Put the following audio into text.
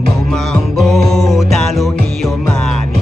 Mambo, t'as lo griomani.